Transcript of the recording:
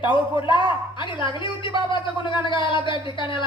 टाळू फोडला. आणि लागली होती बाबाचं गुणगान गायला त्या ठिकाणाला.